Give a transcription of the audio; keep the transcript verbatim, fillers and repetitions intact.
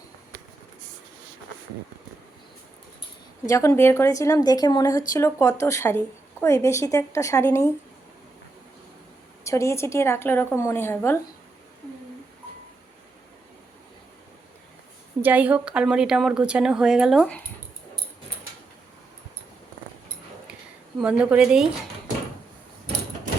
যখন বের করেছিলাম দেখে মনে হচ্ছিল কত শাড়ি, কই বেশি তো একটা শাড়ি নেই, ছড়িয়ে ছিটিয়ে রাখলে ওরকম মনে হয় বল। যাই হোক, আলমারিটা আমার গুছানো হয়ে গেল, বন্ধ করে দিই।